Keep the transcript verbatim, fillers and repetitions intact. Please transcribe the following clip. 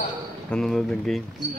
Nanonood ng game.